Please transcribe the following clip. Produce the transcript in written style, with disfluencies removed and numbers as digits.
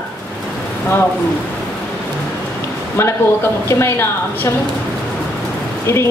మనకు ఒక ముఖ్యమైన అంశము ఇది.